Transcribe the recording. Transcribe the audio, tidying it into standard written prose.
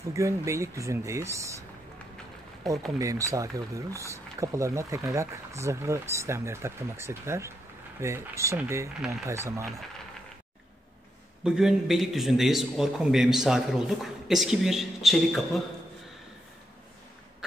Bugün Beylikdüzü'ndeyiz. Orkun Bey'e misafir oluyoruz. Kapılarına Teknolak zırhlı sistemleri taktırmak istediler. Ve şimdi montaj zamanı. Bugün Beylikdüzü'ndeyiz. Orkun Bey'e misafir olduk. Eski bir çelik kapı.